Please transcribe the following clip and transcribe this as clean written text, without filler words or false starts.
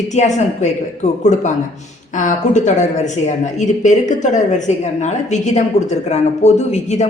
வித்தியாசம் கொடுப்பாங்க கூட்டுத்தொடர் வரிசையாக இருந்தால். இது பெருக்கு தொடர் வரிசைங்கிறதுனால விகிதம் கொடுத்துருக்குறாங்க, பொது விகிதம்.